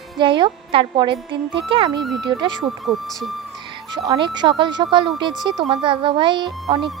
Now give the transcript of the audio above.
যাই হোক, তার পরের দিন থেকে আমি ভিডিওটা শ্যুট করছি। অনেক সকাল সকাল উঠেছি। তোমার দাদাভাই অনেক।